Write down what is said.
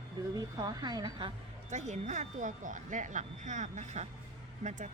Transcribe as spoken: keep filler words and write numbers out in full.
หรือวิเคราะห์ให้นะคะ จะเห็นว่าตัวก่อนและหลังภาพนะคะ มันจะ